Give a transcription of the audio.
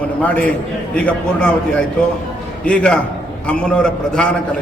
ಮಾಡಿ ಈಗ ಪೂರ್ಣಾವತಿ ಆಯಿತು. ಈಗ ಅಮ್ಮನವರ ಪ್ರಧಾನ ಕಲಶ.